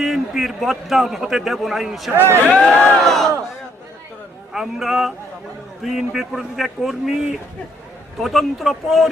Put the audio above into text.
বিএনপির বদনাম হতে দেব না ইনশাআল্লাহ। আমরা বিএনপির প্রতিটা কর্মী তদন্ত পর।